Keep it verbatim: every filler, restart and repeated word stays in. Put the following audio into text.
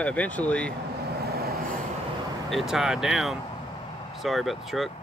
Eventually, it tied down. Sorry about the truck.